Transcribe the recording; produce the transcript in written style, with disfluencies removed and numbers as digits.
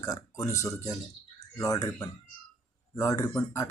कोणी सुरू केला? Lord Ripon. Lord Ripon.